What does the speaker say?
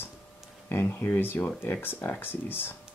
and here is your x-axis.